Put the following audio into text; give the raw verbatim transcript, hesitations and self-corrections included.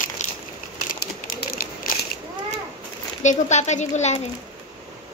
देखो पापा जी बुला रहे हैं।